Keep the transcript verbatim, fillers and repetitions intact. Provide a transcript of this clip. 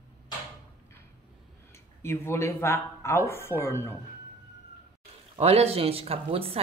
E vou levar ao forno. Olha, gente, acabou de sair.